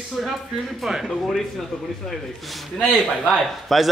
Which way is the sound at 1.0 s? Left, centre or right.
Centre.